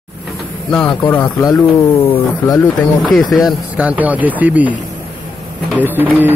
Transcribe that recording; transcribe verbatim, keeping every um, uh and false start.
Nah, korang selalu selalu tengok case kan. Sekarang tengok J C B. J C B.